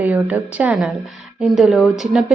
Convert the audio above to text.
YouTube channel. ఇందులో చిన్న.